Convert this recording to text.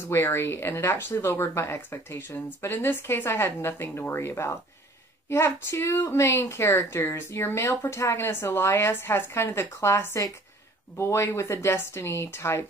Wary, and it actually lowered my expectations. But in this case, I had nothing to worry about. You have two main characters. Your male protagonist, Elias, has kind of the classic boy with a destiny type.